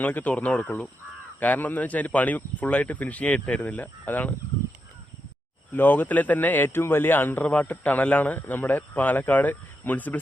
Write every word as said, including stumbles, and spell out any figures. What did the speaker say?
ജനങ്ങൾക്ക് തുറന്നു കൊടുക്കുള്ളൂ. കാരണം എന്ന് വെച്ചാൽ അതിന് പണി ഫുള്ളായിട്ട് ഫിനിഷിങ് ആയിട്ടായിരുന്നില്ല. അതാണ് ലോകത്തിലെ തന്നെ ഏറ്റവും വലിയ അണ്ടർ വാട്ടർ ടണലാണ് നമ്മുടെ പാലക്കാട് മുനിസിപ്പൽ.